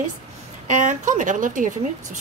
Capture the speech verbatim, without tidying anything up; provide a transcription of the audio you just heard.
And comment. I would love to hear from you. Subscribe.